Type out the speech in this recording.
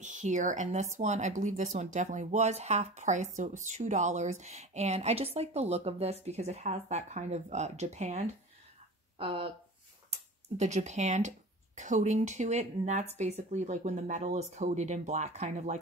Here, and this one, I believe this one definitely was half price, so it was $2. And I just like the look of this because it has that kind of the japanned coating to it, and that's basically like when the metal is coated in black, kind of like